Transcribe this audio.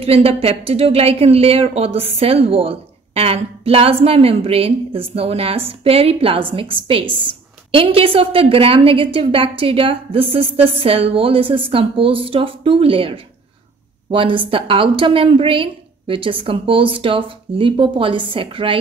Between the peptidoglycan layer or the cell wall and plasma membrane is known as periplasmic space. In case of the gram-negative bacteria, this is the cell wall. This is composed of two layers. One is the outer membrane, which is composed of lipopolysaccharide.